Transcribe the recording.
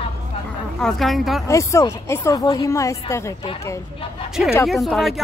Ազգային Այսօր որ հիմա այստեղ եք եկել։ Չէ, ես ուղղակի։